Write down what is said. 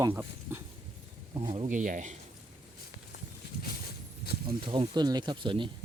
วงครับ ต้องห่อลูกใหญ่ๆ หมอนทองต้นเล็กครับสวนนี้